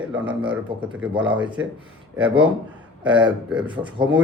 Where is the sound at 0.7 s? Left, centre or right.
Centre.